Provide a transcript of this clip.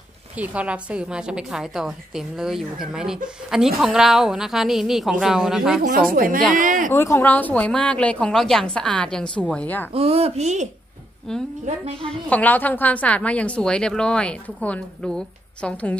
พี่เขารับซื้อมาจะไปขายต่อเต็มเลยอยู่เห็นไหมนี่ อันนี้ของเรานะคะ นี่ของเรานะคะ อุ๊ยของเรา สองถุงใหญ่ สวยมาก เอ้ยของเราสวยมากเลยของเราอย่างสะอาดอย่างสวยอ่ะ เออพี่ อืม เลิศไหมคะนี่ ของเราทำความสะอาดมาอย่างสวยเรียบร้อย ทุกคนดูสองถุง